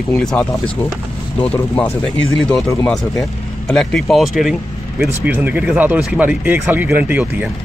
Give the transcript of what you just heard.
उंगली साथ आप इसको दोनों तरफ घुमा सकते हैं, ईजिली दोनों तरफ घुमा सकते हैं। Electric power steering with speed sensor kit के साथ, और इसकी हमारी 1 साल की गारंटी होती है।